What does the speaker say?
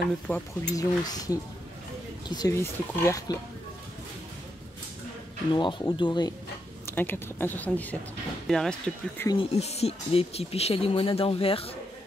Le pot à provisions aussi qui se visse les couvercles noir ou doré, 1,77. Il n'en reste plus qu'une ici, les petits pichets limonade en verre.